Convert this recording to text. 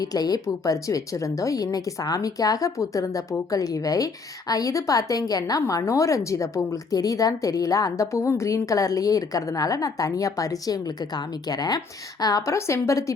வீட்டிலையே பூ பறித்து வச்சுருந்தோம். இன்றைக்கி சாமிக்காக பூத்திருந்த பூக்கள் இவை. இது பார்த்தீங்கன்னா மனோரஞ்சித பூ. உங்களுக்கு தெரியுதான்னு தெரியல. அந்த பூவும் க்ரீன் கலர்லேயே இருக்கிறதுனால நான் தனியாக பறித்து உங்களுக்கு காமிக்கிறேன். அப்புறம் செம்பருத்தி.